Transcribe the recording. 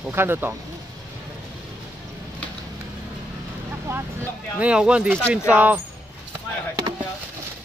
我看得懂。没有问题，俊昭。